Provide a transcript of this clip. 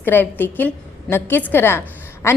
Subscribe देखील नक्कीच करा. आणि